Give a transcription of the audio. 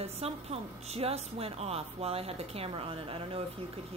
The sump pump just went off while I had the camera on it. I don't know if you could hear.